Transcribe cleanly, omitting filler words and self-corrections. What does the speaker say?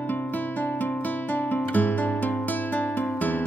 (no speech)